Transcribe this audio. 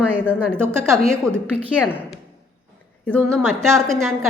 എന്നാണ്. ഇതൊക്കെ കവിയെ കൊതിപ്പിക്കുകയാണ്. ഇതൊന്നും മറ്റാർക്കും ഞാൻ.